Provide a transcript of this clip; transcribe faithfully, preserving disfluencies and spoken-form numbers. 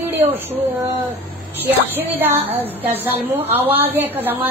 ویډیو شیر شوې ده د زلمو اواز یې که زما.